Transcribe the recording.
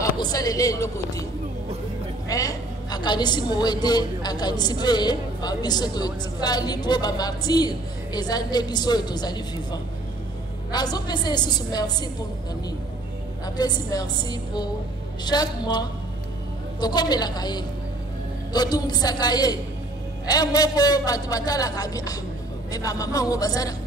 Akosalela eloko te. Akanisi mowe te, akanisi mpe biso totikali mpo bamartyrs eza nde biso oyo tozali vivant. Nazopesa lisusu merci mpo na nini? Napesi merci mpo chaque mois tokomelaka ye, totungisaka ye. Moko bato batalaka bi, ah, me bamama yango baza.